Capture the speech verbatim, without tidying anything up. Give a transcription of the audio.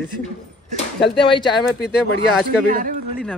चलते हैं भाई, चाय में पीते हैं, बढ़िया आज का वीडियो। थोड़ी।